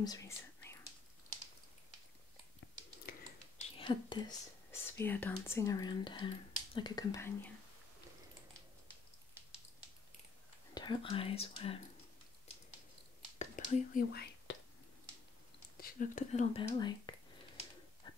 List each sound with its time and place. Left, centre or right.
0.0 s whispering: centre
2.6 s a sound: left
3.1 s speech: centre
10.7 s speech: centre
13.4 s whispering: left
15.8 s speech: left
18.0 s a sound: centre